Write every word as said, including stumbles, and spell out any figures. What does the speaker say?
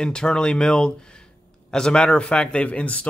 Internally milled. As a matter of fact, they've installed